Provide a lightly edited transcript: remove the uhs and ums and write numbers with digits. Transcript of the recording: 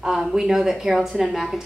We know that Carrollton and McIntosh.